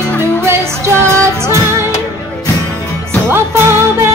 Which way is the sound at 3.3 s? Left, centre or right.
Right.